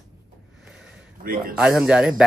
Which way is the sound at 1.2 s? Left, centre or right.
Right.